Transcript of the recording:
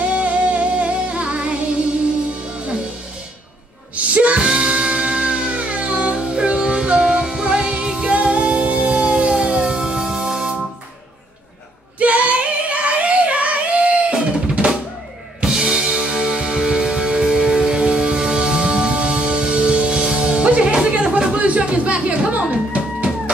Shine through the break of day. Put your hands together for the Blues Junkies back here. Come on.